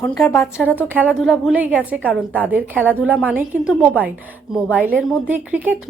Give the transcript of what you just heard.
এখনকার বাচ্চারা তো খেলাধুলা ভুলেই গেছে, কারণ তাদের খেলাধুলা মানেই কিন্তু মোবাইল। মোবাইলের মধ্যেই ক্রিকেট।